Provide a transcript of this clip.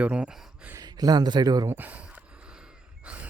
வருவோம், இல்லை அந்த சைடு வருவோம்.